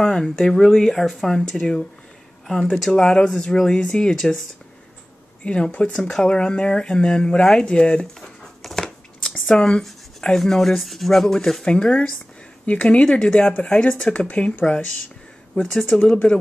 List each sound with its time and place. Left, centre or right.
0.0 s speech: centre
2.9 s speech: centre
5.4 s speech: left
8.2 s a sound: centre
9.5 s speech: centre
11.7 s speech: centre
14.2 s speech: left
15.6 s speech: centre
16.0 s speech: left